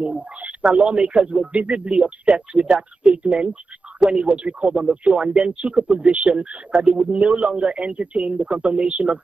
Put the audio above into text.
Now, lawmakers were visibly upset with that statement when it was recalled on the floor and then took a position that they would no longer entertain the confirmation of